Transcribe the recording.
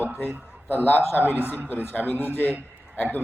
মধ্যে তার লাশ আমি রিসিভ করেছি, আমি নিজে একদম।